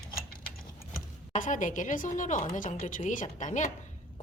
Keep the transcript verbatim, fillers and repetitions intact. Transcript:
나사 네 개를 손으로 어느 정도 조이셨다면